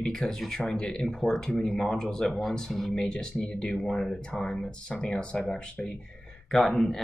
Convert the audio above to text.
Because you're trying to import too many modules at once, and you may just need to do one at a time. That's something else I've actually gotten.